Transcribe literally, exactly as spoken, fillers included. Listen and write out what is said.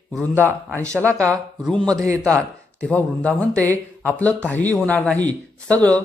वृंदा आणि शलाका रूममध्ये येतात तेव्हा वृंदा म्हणते, आपलं काहीही होणार नाही, सगळं.